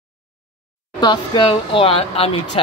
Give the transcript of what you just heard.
Bufgo or Amutec.